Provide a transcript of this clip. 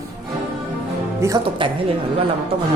นี่เขาตกแต่งให้เลยเหรอหรือว่าเราต้องมา